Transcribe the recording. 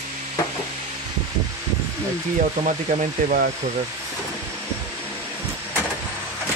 Aquí automáticamente va a correr.